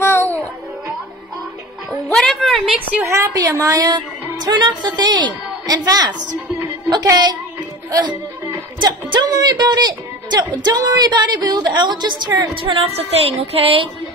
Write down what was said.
Well, whatever makes you happy, Amaya. Turn off the thing. And fast. Okay. Don't worry about it. Don't worry about it, Boob. I will just turn off the thing, okay?